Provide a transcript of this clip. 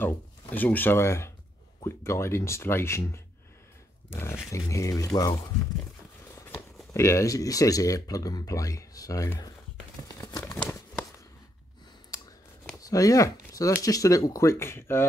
Oh, there's also a quick guide installation thing here as well. But yeah, it says here plug and play. So yeah, so that's just a little quick